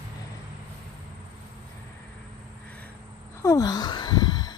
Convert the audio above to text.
Oh well.